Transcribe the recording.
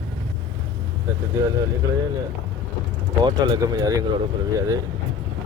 ધીમે ધીમે નીકળી જાય ને હોટલે ગમે ત્યાં રિંગ રોડ ઉપર વ્યા જાય.